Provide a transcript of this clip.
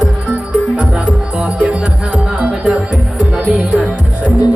กำลังก่อเกียงนักท่ามาไม่จ้างเป็นละมีอันใส่